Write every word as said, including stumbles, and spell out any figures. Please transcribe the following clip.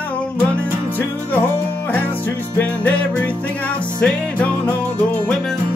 I'm running to the whorehouse to spend everything I've saved on all the women.